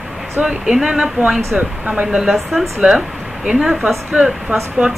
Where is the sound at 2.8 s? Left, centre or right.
Right.